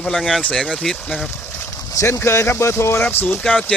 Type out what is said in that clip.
พลังงานแสงอาทิตย์นะครับ เช่นเคยครับเบอร์โทรนะครับ 097